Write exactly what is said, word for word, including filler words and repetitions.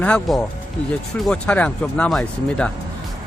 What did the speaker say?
하고 이제 출고 차량 좀 남아 있습니다.